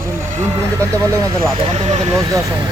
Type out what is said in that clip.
June পর্যন্ত টানতে পারলে ওনাদের লাভ, এখন তো ওনাদের লস দেওয়ার সময়।